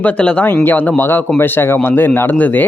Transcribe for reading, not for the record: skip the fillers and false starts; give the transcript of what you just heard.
சமீபத்தில் தான் இங்கே வந்து மகா கும்பாபிஷேகம் வந்து நடந்தது.